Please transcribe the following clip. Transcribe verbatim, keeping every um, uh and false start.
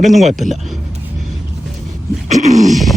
ഇവിടെയൊന്നും കുഴപ്പമില്ല.